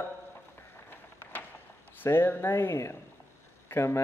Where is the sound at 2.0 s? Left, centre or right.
Left.